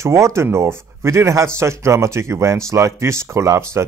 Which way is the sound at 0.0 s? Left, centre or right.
Right.